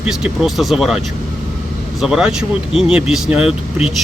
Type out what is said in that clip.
Списки просто заворачивают. Заворачивают и не объясняют причин.